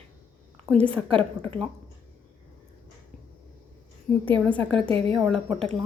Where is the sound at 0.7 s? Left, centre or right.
Centre.